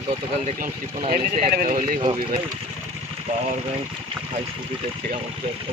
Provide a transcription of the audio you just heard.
গতকাল দেখলাম শিপন আনিছে, একটা হলেই হবে ভাই। Power bank high স্পিডের থেকে আমার তো একদম।